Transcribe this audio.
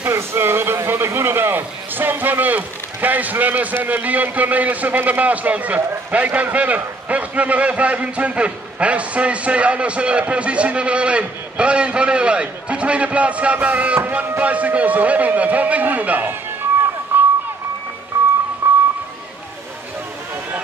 Robin van de Groenendaal, Sam van Hoof, Gijs Lemmens en Leon Cornelissen van de Maaslandse. Wij gaan verder, bord nummer 25, SCC Ammersoyen, positie nummer 1, Brian van Eerwijk. De tweede plaats gaat naar One Bicycles, Robin van de Groenendaal.